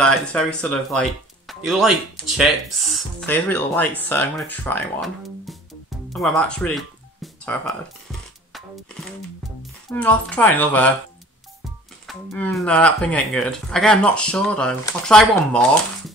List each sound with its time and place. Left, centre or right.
0.0 s speech: centre
9.8 s speech: centre
12.1 s speech: centre